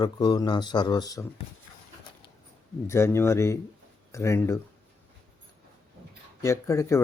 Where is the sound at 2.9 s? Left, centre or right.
Centre.